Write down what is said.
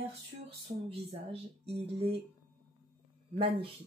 Sur son visage, il est magnifique.